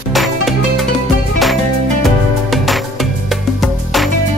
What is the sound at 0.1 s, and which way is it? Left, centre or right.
Music, centre.